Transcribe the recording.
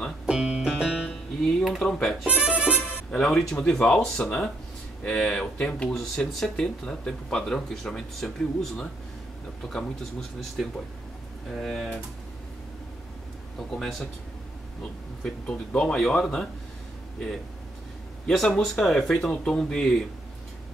Né? E um trompete. Ela é um ritmo de valsa, né? O tempo uso 170, né? O tempo padrão que eu geralmente sempre uso, né? Dá pra tocar muitas músicas nesse tempo aí. Então começa aqui, feito no tom de Dó maior, né? E essa música é feita no tom de